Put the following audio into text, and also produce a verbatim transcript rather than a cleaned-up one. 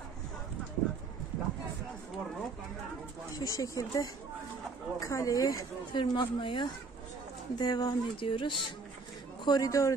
Şu şekilde kaleye tırmanmaya devam ediyoruz. Koridor.